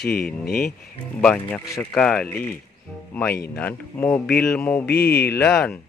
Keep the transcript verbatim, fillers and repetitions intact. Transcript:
Sini banyak sekali mainan mobil-mobilan.